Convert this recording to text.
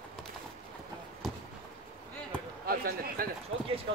Abi sen de, sen de. Çok geç.